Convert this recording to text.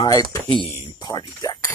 Party deck.